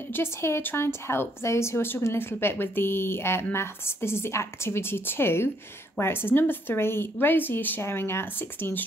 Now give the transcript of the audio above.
Just here trying to help those who are struggling a little bit with the maths. This is the activity 2, where it says number 3, Rosie is sharing out 16